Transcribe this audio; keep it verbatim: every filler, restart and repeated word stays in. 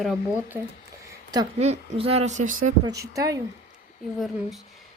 Работы. Так, ну, зараз я все прочитаю і вернусь.